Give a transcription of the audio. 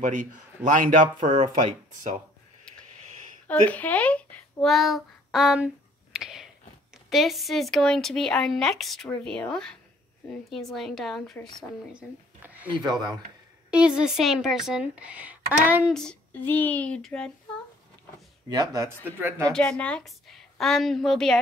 Lined up for a fight. So. Okay. Well, this is going to be our next review. He's laying down for some reason. He fell down. He's the same person. And the Dreadnoks. Yep, that's the Dreadnoks. The Dreadnoks will be our